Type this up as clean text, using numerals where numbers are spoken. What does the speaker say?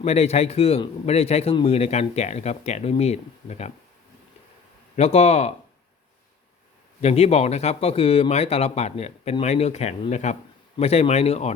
ไม่ได้ใช้เครื่องไม่ได้ใช้เครื่องมือในการแกะนะครับ แกะด้วยมีดนะครับ แล้วก็ อย่างที่บอกนะครับก็คือไม้ตาลปัตรเนี่ยเป็นไม้เนื้อแข็งนะครับ ไม่ใช่ไม้เนื้ออ่อน